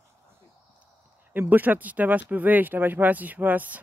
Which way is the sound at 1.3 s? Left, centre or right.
Right.